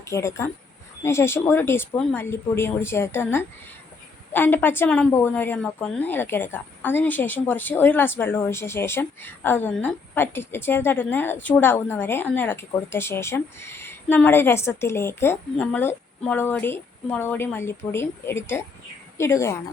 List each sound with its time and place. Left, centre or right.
0.0 s a woman's voice: centre